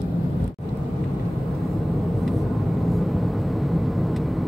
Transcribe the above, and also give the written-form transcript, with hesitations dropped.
(no speech)